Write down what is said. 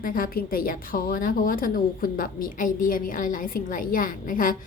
นะคะ เพียงแต่อย่าท้อนะ เพราะว่าธนูคุณแบบมีไอเดียมีอะไรหลายสิ่งหลายอย่างนะคะ